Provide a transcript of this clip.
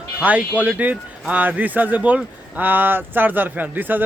High কোয়ালিটির rechargeable charger fan.